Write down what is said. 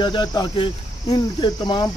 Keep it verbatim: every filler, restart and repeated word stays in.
जाए ताकि इनके तमाम।